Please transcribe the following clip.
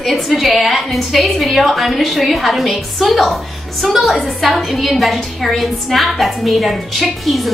It's Vijaya, and in today's video I'm going to show you how to make Sundal. Sundal is a South Indian vegetarian snack that's made out of chickpeas and